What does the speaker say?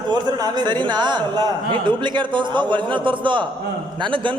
ತೋರ್ಸ್ರೆ ನಾವೇ ಸರಿನಾ? ನೀ ಡೂಪ್ಲಿಕೇಟ್ ತೋರಿಸ್ದೋ, ಒರಿಜಿನಲ್ ತೋರಿಸ್ದೋ, ನನಗೆ ಗನ್.